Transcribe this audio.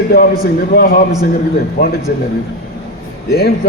Office, நிர்வாக office எங்கே இருக்குது? பாண்டிச்சேரியில் இருக்குது. எய்ம்ஸ்.